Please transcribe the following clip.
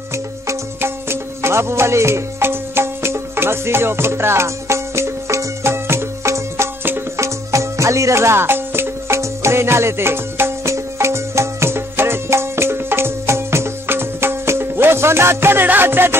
محبوب علي مگسي جو پٽ علي رضا ان نالي تي۔ وہ سونا چڙهڙا۔